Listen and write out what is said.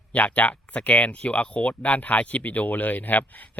อยากจะสแกน QR code ด้านท้ายคลิปวิดีโอเลยนะครับ